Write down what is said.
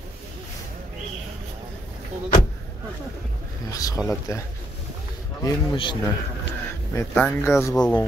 Yaxshi holatda. Yangi mashina. Metan gaz ballon.